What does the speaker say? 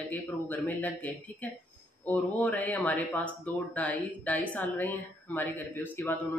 लगे, पर वो घर में लग गए, ठीक है। और वो रहे हमारे पास 2-2.5 साल रहे हैं हमारे घर पे। उसके बाद उन्होंने।